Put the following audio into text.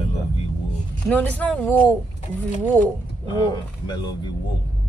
Melo V Wolf. No, it's not wool. Wool. Wool. Melo V Wolf.